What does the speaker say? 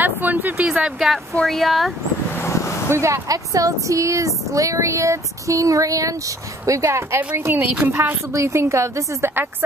F-150s I've got for ya. We've got XLTs, Lariats, King Ranch. We've got everything that you can possibly think of. This is the